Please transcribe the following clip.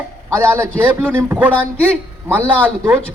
అది వాళ్ళ జేబులు నింపుకోవడానికి మళ్ళా వాళ్ళు.